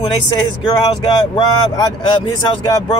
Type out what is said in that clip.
When they say his girl house got robbed, his house got broke.